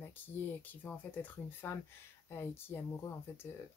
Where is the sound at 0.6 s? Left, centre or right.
Left.